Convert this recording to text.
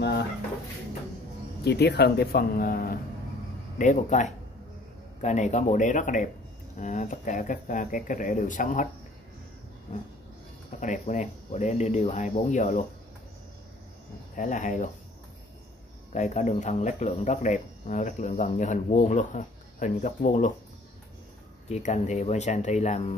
Chi tiết hơn cái phần đế của cây. Cây này có bộ đế rất là đẹp, tất cả các cái rễ đều sống hết, rất là đẹp của em. Bộ đế đều đều 24 giờ luôn, khá là hay luôn. Cây có đường thân lát lượng rất đẹp, lát lượng gần như hình vuông luôn, hình như góc vuông luôn. Chi cành thì bên Santi làm.